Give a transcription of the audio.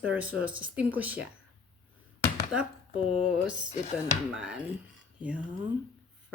Sauce. Steam ko siya. Tapos, ito naman, yung